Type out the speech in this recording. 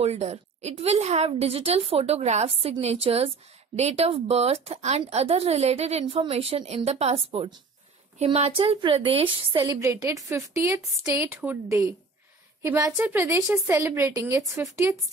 Holder. It will have digital photographs, signatures, date of birth and other related information in the passport. Himachal Pradesh celebrated 50th Statehood Day. Himachal Pradesh is celebrating its 50th